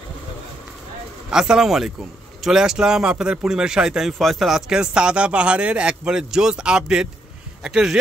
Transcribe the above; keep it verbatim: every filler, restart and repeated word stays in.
আসসালামু আলাইকুম, চলে আসলাম আপনাদের পূর্ণিমার শাড়িতে। আমি ফয়সাল। আজকে সাদা পাহাড়ের একবারে জোস আপডেট একটা।